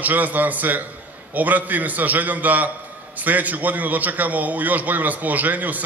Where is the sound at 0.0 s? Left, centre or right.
Right.